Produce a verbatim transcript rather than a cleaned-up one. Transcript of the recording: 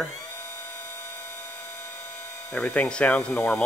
Everything sounds normal.